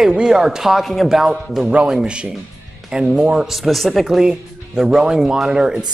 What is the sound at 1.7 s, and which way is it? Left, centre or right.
Speech, centre.